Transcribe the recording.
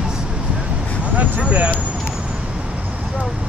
Not too bad.